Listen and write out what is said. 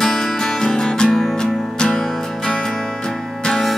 (no speech)